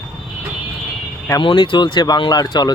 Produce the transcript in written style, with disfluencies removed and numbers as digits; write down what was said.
এমনই চলছে বাংলার চলচ্চিত্র।